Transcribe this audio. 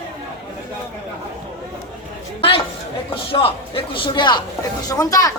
2100, 2100 টাকা, 2150।